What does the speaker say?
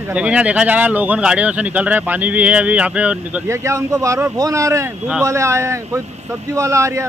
लेकिन यहाँ देखा जा रहा है लोग गाड़ियों से निकल रहे हैं, पानी भी है अभी यहाँ पे। ये क्या उनको बार बार फोन आ रहे हैं, दूध वाले आए हैं, कोई सब्जी वाला आ रही है।